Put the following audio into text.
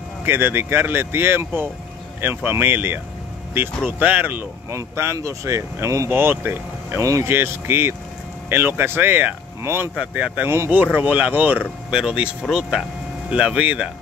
Que dedicarle tiempo en familia, disfrutarlo montándose en un bote, en un jet ski, en lo que sea, móntate hasta en un burro volador, pero disfruta la vida.